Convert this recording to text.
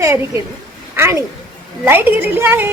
तयारी केली आणि लाईट गेलेली आहे.